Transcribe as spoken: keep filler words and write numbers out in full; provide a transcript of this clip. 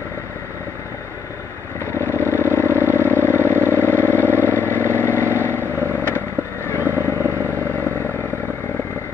(no speech)